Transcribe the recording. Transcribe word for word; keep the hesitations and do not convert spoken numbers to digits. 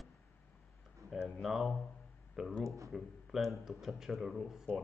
And now the rook will plan to capture the rook for.